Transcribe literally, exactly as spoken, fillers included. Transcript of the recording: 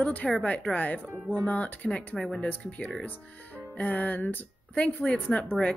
Little terabyte drive will not connect to my Windows computers, and thankfully it's not bricked.